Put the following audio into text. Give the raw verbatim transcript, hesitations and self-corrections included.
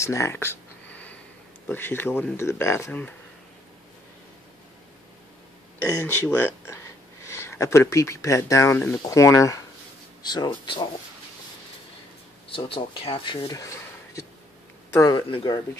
Snacks. Look, she's going into the bathroom. And she went. I put a pee-pee pad down in the corner, so it's all so it's all captured. Just throw it in the garbage.